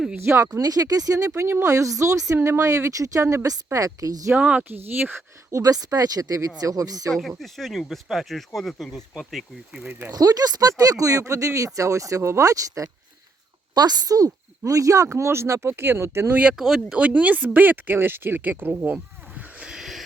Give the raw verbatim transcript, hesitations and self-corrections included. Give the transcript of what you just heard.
Як? В них якесь, я не розумію, зовсім немає відчуття небезпеки. Як їх убезпечити від цього всього? Ну, Так як ти сьогодні убезпечуєш, ходиш там з патикою цілий день. Ходжу з патикою, подивіться, ось його, бачите? Пасу. Ну як можна покинути? Ну як од- одні збитки лиш тільки кругом.